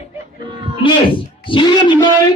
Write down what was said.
Yes, siga ni mai.